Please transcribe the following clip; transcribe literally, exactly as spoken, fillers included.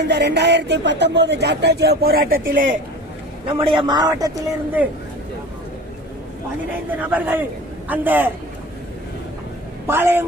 இந்த இரண்டாயிரத்தி பத்தொன்பது ஜாக்டோ போராட்டத்திலே நம்முடைய மாவட்டத்திலிருந்து பதினைந்து நபர்கள் அந்த பாளையம்.